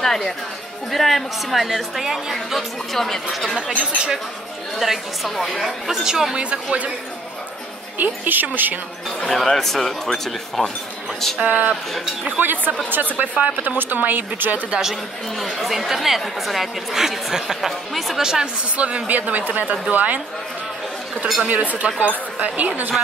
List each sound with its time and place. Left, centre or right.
0.0 s music: centre
0.9 s a woman's voice: centre
2.9 s a woman's voice: centre
3.5 s speech: right
4.7 s a woman's voice: centre
6.0 s speech: centre
6.3 s speech: right
8.0 s speech: right
9.2 s speech: centre
11.4 s speech: right
14.8 s a woman's voice: centre
18.2 s speech: centre
18.8 s speech: right
21.5 s speech: right